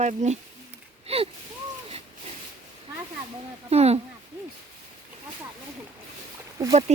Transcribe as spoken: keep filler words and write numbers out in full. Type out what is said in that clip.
แบบนี้ ฟ้าสาดบ่มากระ อืม งัดนี่ ฟ้าสาดลงหุ อุบัติ